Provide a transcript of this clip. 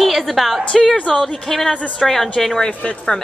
He is about 2 years old. He came in as a stray on January 5th from